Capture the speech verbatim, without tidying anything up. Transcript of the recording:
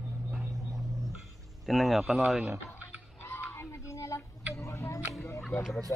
Tingnan nyo, panoorin nyo.